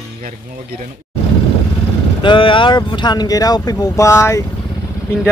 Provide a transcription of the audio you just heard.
नै आरो भुटान गेटआव फैबावबाय।